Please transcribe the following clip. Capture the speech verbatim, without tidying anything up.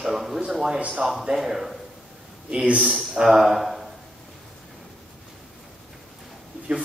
And the reason why I start there is uh, if you